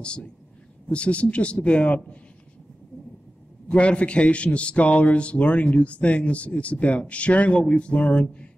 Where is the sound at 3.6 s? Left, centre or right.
Left.